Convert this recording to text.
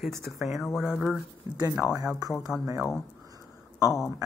Hits the fan or whatever, then I'll have ProtonMail.